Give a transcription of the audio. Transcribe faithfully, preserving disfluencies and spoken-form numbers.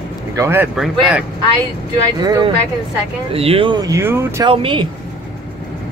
Go ahead, bring it Wait, back. I do I just go back in a second? You you tell me.